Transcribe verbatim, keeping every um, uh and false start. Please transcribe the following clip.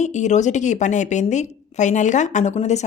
ఈ రోజుటికి ఈ పని అయిపోయింది. ఫైనల్గా అనుకున్నది.